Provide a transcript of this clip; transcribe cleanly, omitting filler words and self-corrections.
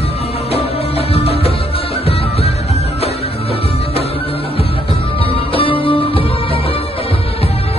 (no speech)